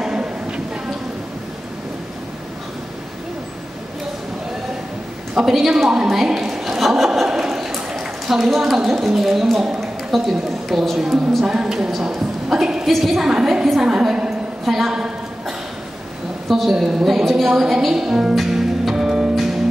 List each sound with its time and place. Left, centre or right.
0.0 s a sound: centre
5.3 s a woman's voice: centre
7.2 s a sound: centre
8.7 s a woman's voice: centre
11.4 s a woman's voice: centre
14.6 s a woman's voice: centre
16.4 s a woman's voice: centre
18.3 s music: centre